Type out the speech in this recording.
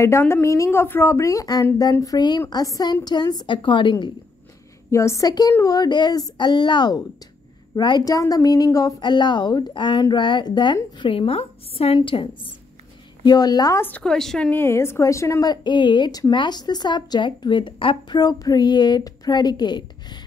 Write down the meaning of robbery and then frame a sentence accordingly. Your second word is allowed. Write down the meaning of allowed and then frame a sentence. Your last question is question number 8. Match the subject with appropriate predicate.